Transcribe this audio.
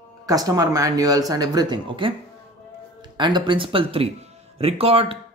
Customer manuals and everything. Okay. And the principle 3, record